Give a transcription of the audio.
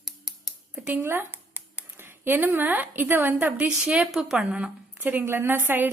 பார்த்தீங்களா? என்னமே இதை வந்து அப்படியே ஷேப்பு பண்ணணும். சரிங்களா? நான் சைடு.